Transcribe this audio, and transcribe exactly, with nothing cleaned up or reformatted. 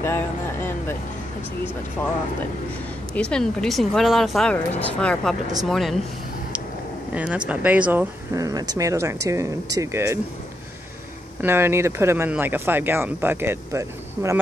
Guy on that end, but looks like he's about to fall off. But he's been producing quite a lot of flowers. This flower popped up this morning. And that's my basil, and my tomatoes aren't too too good. I know I need to put them in like a five gallon bucket, but I'm